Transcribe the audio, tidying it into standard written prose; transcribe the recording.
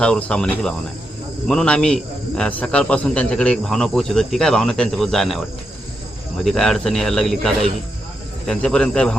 सर्वसामान्याची भावना आहे. म्हणून आम्ही सकाळपासून त्यांच्याकडे एक भावना पोहोचवतो. ती काय भावना त्यांच्यापर्यंत जाय नाही वाटते. मध्ये काय अडचण यायला लागली का काय की त्यांच्यापर्यंत काय भावना.